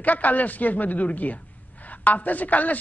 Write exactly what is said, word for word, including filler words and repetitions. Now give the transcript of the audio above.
Καλές σχέσεις με την Τουρκία. Αυτές οι καλές